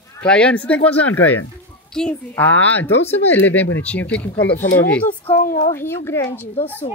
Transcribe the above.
Claiane, você tem quantos anos, Claiane? 15. Ah, então você vai ler bem bonitinho. O que que falou aqui? Juntos com o Rio Grande do Sul.